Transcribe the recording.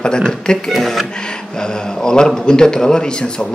Да керттек. Алар бүген дә торалар, исән-саулар.